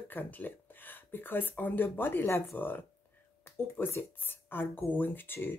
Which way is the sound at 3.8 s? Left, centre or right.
Left.